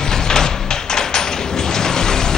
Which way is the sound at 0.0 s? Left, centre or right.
Left.